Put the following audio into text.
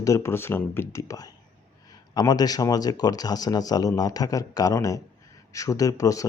সুদের প্রচলন বৃদ্ধি পায়। আমাদের সমাজে কর্জে হাসানা চালু না থাকার কারণে সুদের প্রচলন।